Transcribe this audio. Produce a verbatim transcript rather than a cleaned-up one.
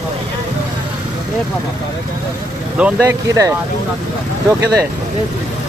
दोंदे खीरे चौके दे।